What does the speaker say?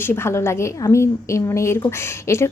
ভালো লাগে। আমি মানে এরকম এটা।